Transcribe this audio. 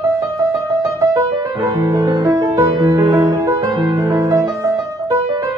(no speech)